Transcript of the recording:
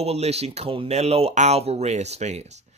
Coalition Canelo Alvarez fans.